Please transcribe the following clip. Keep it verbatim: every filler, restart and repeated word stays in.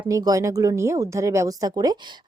আপনি গয়নাগুলো নিয়ে উদ্ধারের ব্যবস্থা করে।